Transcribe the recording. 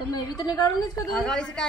तो मैं भी तो निकालूंगी इसका दूध। अगाड़ी से।